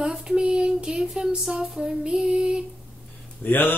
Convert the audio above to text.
Loved me and gave himself for me. The other.